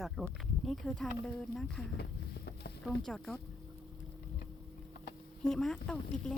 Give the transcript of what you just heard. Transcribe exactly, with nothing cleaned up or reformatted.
อดรถ นี่คือทางเดินนะคะ โรงจอดรถ หิมะตกอีกแล้ว